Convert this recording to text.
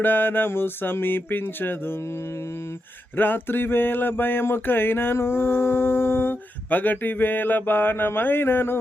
గుడారము సమీపించదు. రాత్రి వేళ భయముకైనను, పగటి వేళ బాణమైనను.